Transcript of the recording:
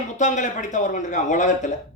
புத்தகங்களை படித்த ஒருவன் இருக்கான் உலகத்துல.